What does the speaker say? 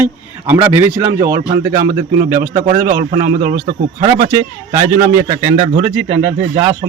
আমরা ভেবেছিলাম যে অল ফান্ড থেকে আমাদের কোনো ব্যবস্থা করা যাবে। অল ফান্ড আমাদের অবস্থা খুব খারাপ আছে, তাই জন্য আমি একটা টেন্ডার ধরেছি। টেন্ডার ধরে যা।